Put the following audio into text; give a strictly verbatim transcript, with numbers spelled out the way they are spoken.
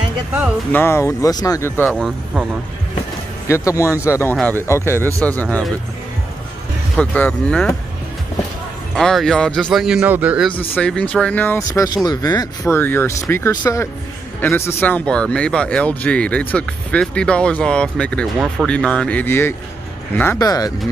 And get those. No, let's not get that one. Hold on. Get the ones that don't have it. Okay, this doesn't have it. Put that in there. All right, y'all, just letting you know there is a savings right now, special event for your speaker set, and it's a soundbar made by L G. They took fifty dollars off, making it one forty-nine eighty-eight. Not bad.